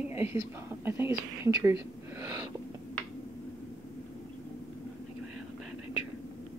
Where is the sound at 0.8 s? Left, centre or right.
Centre.